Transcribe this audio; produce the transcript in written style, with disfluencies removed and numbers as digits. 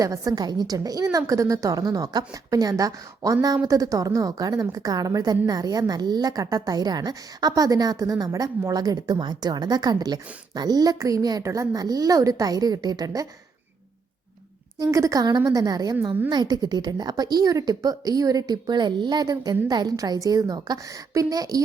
ദിവസം കഴിഞ്ഞിട്ടുണ്ട്. ഇനി നമുക്കിതൊന്ന് തുറന്ന് നോക്കാം. അപ്പം ഞാൻ എന്താ ഒന്നാമത്തത് തുറന്ന് നോക്കുകയാണ്. നമുക്ക് കാണുമ്പോൾ തന്നെ അറിയാം നല്ല കട്ട തൈരാണ്. അപ്പോൾ അതിനകത്തുനിന്ന് നമ്മുടെ മുളകെടുത്ത് മാറ്റുവാണ്. ഇതാ കണ്ടില്ലേ, നല്ല ക്രീമി ആയിട്ടുള്ള നല്ല ഒരു തൈര് കിട്ടിയിട്ടുണ്ട്. നിങ്ങൾക്കിത് കാണുമ്പം തന്നെ അറിയാം നന്നായിട്ട് കിട്ടിയിട്ടുണ്ട്. അപ്പോൾ ഈ ഒരു ടിപ്പുകൾ എല്ലാവരും എന്തായാലും ട്രൈ ചെയ്ത് നോക്കാം. പിന്നെ ഈ